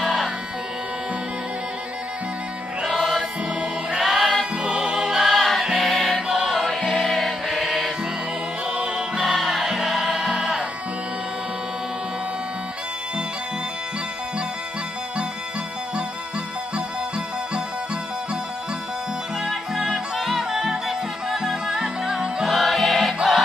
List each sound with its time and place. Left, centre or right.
3.0 s music: centre
4.6 s music: right
5.2 s music: centre
6.2 s music: centre
7.0 s music: centre
8.7 s music: right
9.2 s music: centre
20.2 s music: centre
22.4 s music: centre